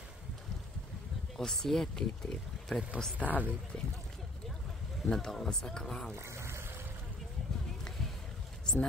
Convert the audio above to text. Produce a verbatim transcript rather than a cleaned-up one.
Osjetiti, pretpostaviti na dolazak valova.